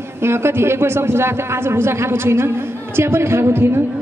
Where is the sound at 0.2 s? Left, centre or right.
Right.